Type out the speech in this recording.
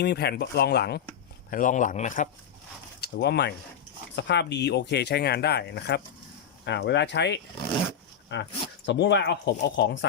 มีแผ่นรองหลัง แผ่นรองหลังนะครับ ถือว่าใหม่ สภาพดีโอเคใช้งานได้นะครับ เวลาใช้ สมมุติว่าผมเอาของใส่